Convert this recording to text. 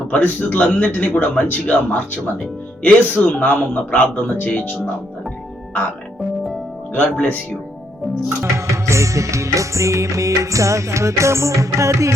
పరిస్థితులన్నింటినీ కూడా మంచిగా మార్చమని యేసు నామమున ప్రార్థన చేయుచున్నాం తండ్రి. ఆమేన్. God bless you. జగతిలో ప్రేమే శాశ్వతము, అది.